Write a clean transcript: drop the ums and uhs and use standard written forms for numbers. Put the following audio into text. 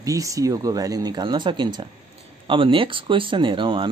बिसिओको भ्याल्यु निकाल्न सकिन्छ। अब नेक्स्ट क्वेसन हेरौँ।